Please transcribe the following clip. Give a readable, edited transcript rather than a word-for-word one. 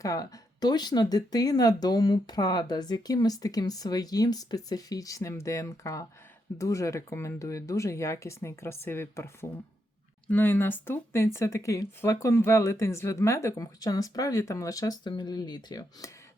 Точно дитина дому Прада з якимось таким своїм специфічним ДНК. Дуже рекомендую, дуже якісний, красивий парфум. Ну і наступний — це такий флакон велетень з ведмедиком, хоча насправді там лише 100 мл.